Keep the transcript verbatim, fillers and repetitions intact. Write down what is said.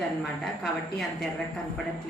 అనమాట, కాబట్టి అంత ఎర్రగా కనపడట్లేదు.